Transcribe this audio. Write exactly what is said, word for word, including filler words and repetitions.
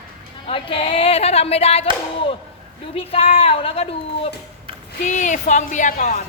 โอเค ถ้าทำไม่ได้ก็ดู ดูพี่ก้าวแล้วก็ดู พี่ฟองเบียร์ก่อน